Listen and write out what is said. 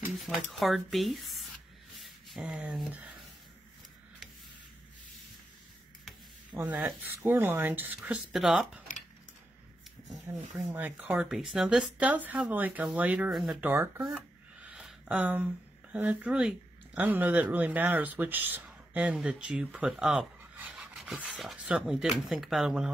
Use my card base and on that scoreline, just crisp it up. And bring my card base. Now this does have like a lighter and a darker. And it really, I don't know that it really matters which end that you put up. I certainly didn't think about it when I